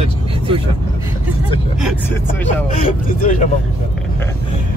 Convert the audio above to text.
Cycusia. Cycusia, Cycusia babusia.